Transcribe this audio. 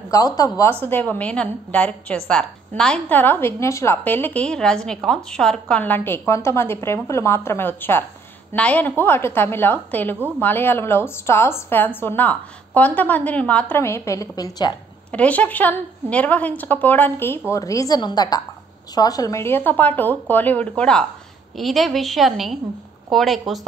Gautam Vasudeva Menon direct చేశారు. నయనతార, విఘ్నేష్ల పెళ్లికి రజనీకాంత్, షారుఖ్ ఖాన్ లాంటి కొంతమంది ప్రముఖులు మాత్రమే వచ్చారు. నయన్కు అటు తమిళ, తెలుగు, మలయాళంలో స్టార్స్ ఫ్యాన్స్ ఉన్న కొంతమందిని మాత్రమే పెళ్లికి పిలిచారు. రిసెప్షన్ నిర్వహించకపోవడానికి ఓ రీజన్ ఉందట. సోషల్ మీడియాతో పాటు కోలీవుడ్ కూడా ఇదే విషయాన్ని కోడే కూస్తుంది.